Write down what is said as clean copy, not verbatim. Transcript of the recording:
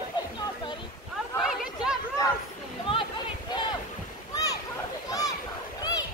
Good job, buddy. Okay, good job, Ross. Come on, let's go. 1, 2, 3.